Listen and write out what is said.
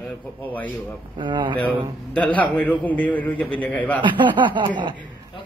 พอไหวอยู่ครับแต่ด้านล่างไม่รู้พรุ่งนี้ไม่รู้จะเป็นยังไงบ้าง